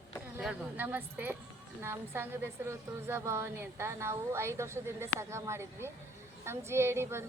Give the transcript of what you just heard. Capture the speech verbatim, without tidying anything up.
ನಮಸ್ತೆ, ನಮ್ಮ ಸಂಘದ ಹೆಸರು ತುಳಜಾ ಭವಾನಿ ಅಂತ. ನಾವು ಐದು ವರ್ಷದಿಂದ ಸಂಘ ಮಾಡಿದ್ವಿ. ನಮ್ಮ G I D ಬಂದು.